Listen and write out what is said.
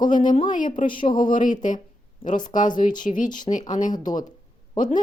Коли немає про що говорити, розказуючи вічний анекдот. Одне.